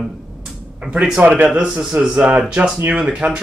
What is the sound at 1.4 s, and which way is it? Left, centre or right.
Speech, centre.